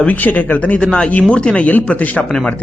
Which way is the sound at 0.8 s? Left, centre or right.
Centre.